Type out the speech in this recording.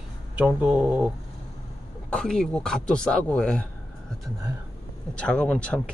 정도 크기고 값도 싸고 해. 하여튼 작업은 참.